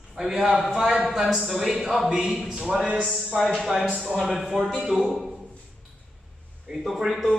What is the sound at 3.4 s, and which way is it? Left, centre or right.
Speech, centre.